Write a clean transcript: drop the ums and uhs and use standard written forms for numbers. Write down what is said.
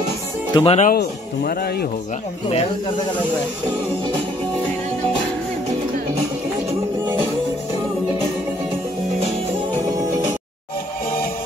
तुम्हारा ही होगा।